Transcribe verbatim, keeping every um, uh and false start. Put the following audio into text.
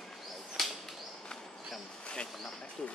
ចាំចេញសំណាក់ដែរទូ។